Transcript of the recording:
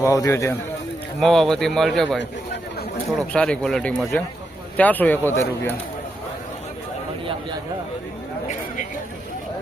ભાવ થયો છે. મવાવતી માલ છે ભાઈ, થોડોક સારી ક્વોલિટીમાં છે, 471 રૂપિયા.